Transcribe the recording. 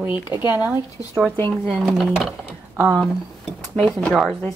Week. Again, I like to store things in the mason jars. They